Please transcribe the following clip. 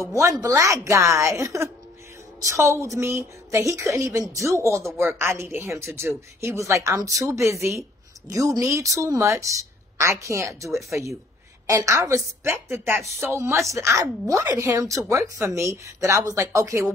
One black guy told me that he couldn't even do all the work I needed him to do. He was like, I'm too busy. You need too much. I can't do it for you. And I respected that so much that I wanted him to work for me that I was like, okay, well,